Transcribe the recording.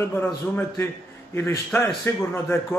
Treba razumeti ili šta je sigurno da je.